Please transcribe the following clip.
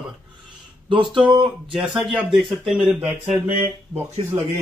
दोस्तों जैसा कि आप देख सकते हैं मेरे बैक साइड में बॉक्सेस लगे।